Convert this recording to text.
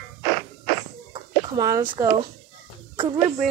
Come on, let's go. Could we bring